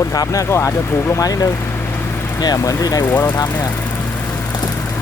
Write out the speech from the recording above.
คนขับเนี่ยก็อาจจะถูกลงมานิดนึง เนี่ยเหมือนที่ในหัวเราทำเนี่ย